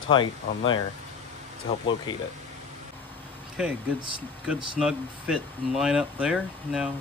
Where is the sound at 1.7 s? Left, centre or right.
Centre.